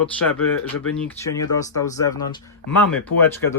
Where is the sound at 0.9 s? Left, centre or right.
Centre.